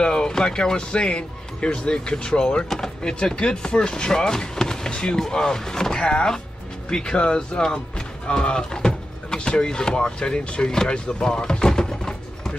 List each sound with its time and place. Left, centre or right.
0.0 s speech: centre